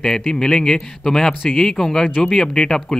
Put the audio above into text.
तहत ही मिलेंगे। तो मैं आपसे यही कहूँगा जो भी अपडेट आपको।